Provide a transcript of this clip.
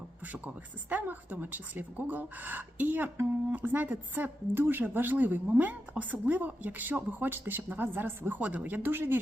Пошукових системах, в тому числі в Google. І знаєте, це дуже важливий момент, особливо якщо ви хочете, щоб на вас зараз виходило. Я дуже вірю.